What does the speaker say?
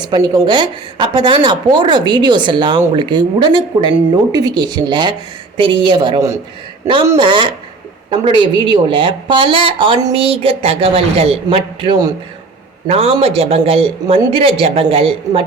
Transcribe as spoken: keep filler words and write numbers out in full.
பண்ணிக்கோங்க. அப்போ தான் நான் போடுற வீடியோஸ் எல்லாம் உங்களுக்கு உடனுக்குடன் நோட்டிஃபிகேஷனில் தெரிய வரும். நம்ம நம்மளுடைய வீடியோவில் பல ஆன்மீக தகவல்கள் மற்றும் நாம ஜபங்கள், மந்திர ஜபங்கள்.